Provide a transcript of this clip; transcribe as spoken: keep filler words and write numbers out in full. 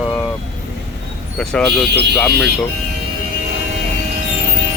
कशाला जो तो जाब मिळतो.